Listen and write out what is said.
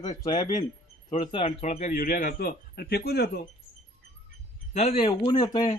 Soybean थोडंसं आणि थोडा त्यात युरिया घालतो आणि फेकून देतो. झालं, ते उगून येतंय.